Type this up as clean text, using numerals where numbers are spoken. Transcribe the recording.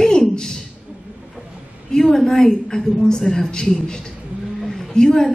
Change. You and I are the ones that have changed. You and